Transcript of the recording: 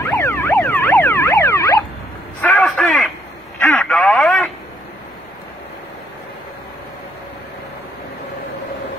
Sales team, unite!